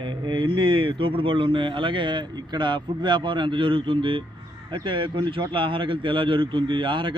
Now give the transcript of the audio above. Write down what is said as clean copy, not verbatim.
ఎన్ని తోపుడు బళ్ళు ఉన్నాయి, అలాగే ఇక్కడ ఫుడ్ వ్యాపారం ఎంత జరుగుతుంది, అయితే కొన్ని చోట్ల ఆహార కల్తీ ఎలా జరుగుతుంది, ఆహార.